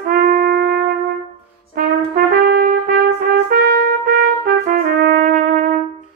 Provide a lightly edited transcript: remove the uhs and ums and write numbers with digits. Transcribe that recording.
(no speech)